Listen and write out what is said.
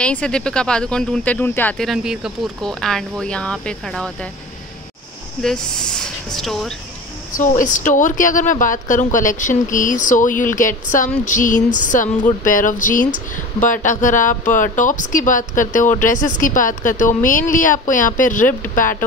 यहीं से दीपिका पादुकोण ढूंढते ढूंढते आते रणबीर कपूर को एंड वो यहाँ पे खड़ा होता है। This store. सो इस स्टोर की अगर मैं बात करूं कलेक्शन की, so you will get some jeans, some good pair of jeans. But अगर आप टॉप्स की बात करते हो, ड्रेसेस की बात करते हो, मेनली आपको यहाँ पे रिब्ड पैटर्न।